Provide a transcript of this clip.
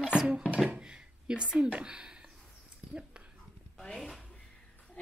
So you've seen them. Yep. Bye.